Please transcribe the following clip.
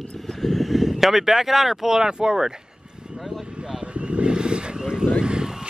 You want me to back it on or pull it on forward? Right like you got it. What do you think?